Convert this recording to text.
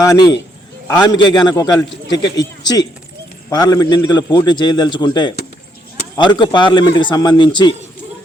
కానీ ఆమెకే గనక ఒక టికెట్ ఇచ్చి పార్లమెంట్ ఎన్నికల్లో పోటీ చేయదలుచుకుంటే అరకు పార్లమెంటుకు సంబంధించి.